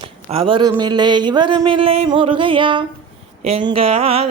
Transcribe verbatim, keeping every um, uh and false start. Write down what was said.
அவரும் இல்லை இவரும் இல்லை முருகையா, எங்க.